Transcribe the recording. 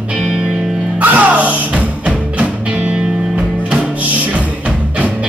Shooting.